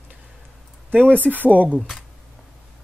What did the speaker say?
Tenho esse fogo.